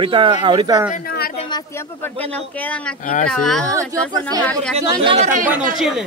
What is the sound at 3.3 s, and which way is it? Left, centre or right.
Speech, centre.